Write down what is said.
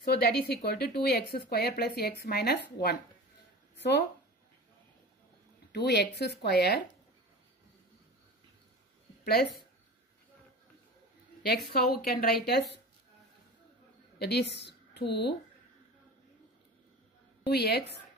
So that is equal to 2x square plus x minus 1. So 2x square plus x, how we can write as? That is 2 2x.